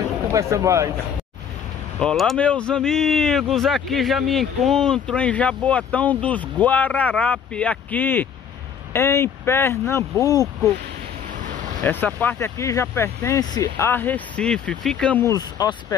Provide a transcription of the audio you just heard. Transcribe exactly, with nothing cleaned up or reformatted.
Conversa mais. Olá, meus amigos, aqui já me encontro em Jaboatão dos Guararapes, aqui em Pernambuco. Essa parte aqui já pertence a Recife. Ficamos hospedados.